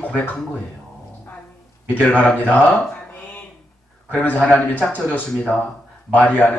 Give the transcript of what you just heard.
고백한 거예요. 믿기를 바랍니다. 그러면서 하나님이 짝져줬습니다. 마리아는.